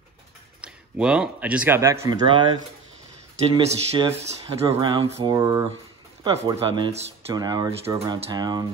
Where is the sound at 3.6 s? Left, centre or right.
Centre.